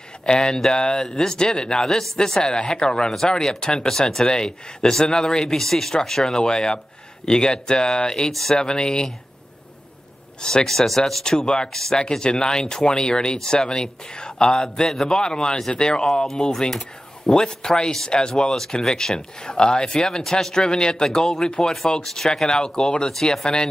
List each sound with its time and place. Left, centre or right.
0.2 s speech: centre
5.5 s speech: centre
8.3 s speech: centre
8.5 s speech: centre
10.4 s speech: centre
23.0 s speech: centre